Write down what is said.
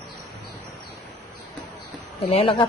เสร็จแล้วเราก็